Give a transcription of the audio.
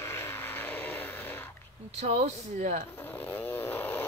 你丑死了！